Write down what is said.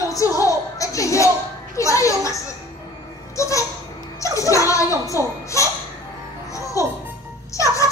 就好，你要，你要有，不对，叫出来。用做，嘿，好，叫他。